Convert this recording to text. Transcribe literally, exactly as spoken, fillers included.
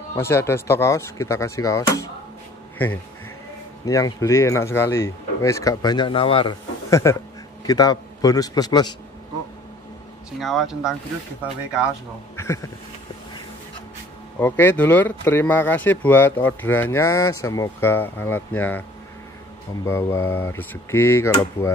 Masih ada stok kaos, kita kasih kaos. Ini yang beli enak sekali. Wes gak banyak nawar. Kita bonus plus plus. Kok sing awal centang biru giveaway kaos kok. Oke dulur, terima kasih buat orderannya. Semoga alatnya membawa rezeki. Kalau buat